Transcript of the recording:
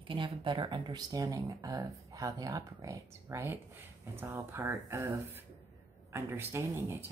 You can have a better understanding of how they operate, right? It's all part of understanding each